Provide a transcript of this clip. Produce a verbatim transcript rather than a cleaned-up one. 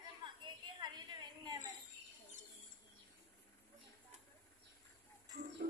මගේ එකේ හරියට වෙන්නේ නෑ මැඩම්.